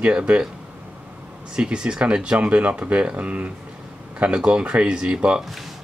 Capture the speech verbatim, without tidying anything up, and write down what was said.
Get a bit, so you can see it's kind of jumbling up a bit and kind of going crazy, but.